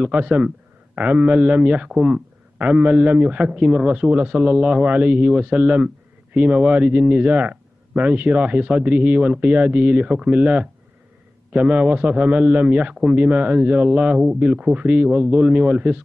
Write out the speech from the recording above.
القسم عمن لم يحكم الرسول صلى الله عليه وسلم في موارد النزاع مع انشراح صدره وانقياده لحكم الله، كما وصف من لم يحكم بما أنزل الله بالكفر والظلم والفسق.